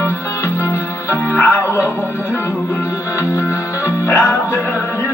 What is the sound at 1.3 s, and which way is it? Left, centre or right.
Music, left.